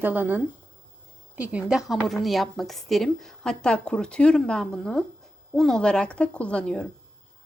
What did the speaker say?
Dalanın bir günde hamurunu yapmak isterim. Hatta kurutuyorum ben bunu. Un olarak da kullanıyorum.